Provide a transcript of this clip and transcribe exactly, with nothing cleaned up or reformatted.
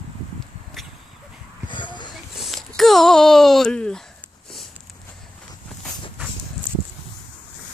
Goal!